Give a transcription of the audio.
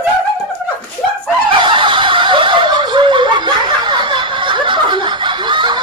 (no speech)